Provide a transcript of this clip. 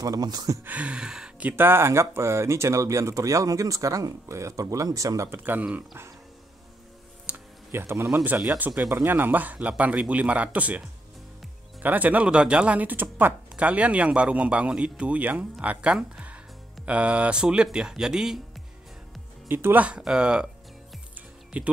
Teman-teman. Kita anggap ini channel Blian Tutorial mungkin sekarang per bulan bisa mendapatkan, ya teman-teman bisa lihat subscribernya nambah 8.500 ya. Karena channel udah jalan itu cepat. Kalian yang baru membangun itu yang akan sulit ya. Jadi itulah.